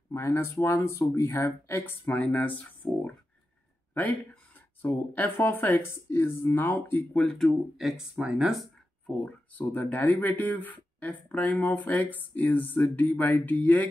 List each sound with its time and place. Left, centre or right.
0.1 s speech: left
2.0 s speech: centre
2.8 s speech: left
3.9 s speech: left
7.2 s speech: centre
7.4 s speech: centre
9.0 s speech: left